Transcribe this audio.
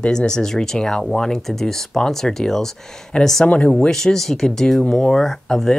Businesses reaching out wanting to do sponsor deals. And as someone who wishes he could do more of this,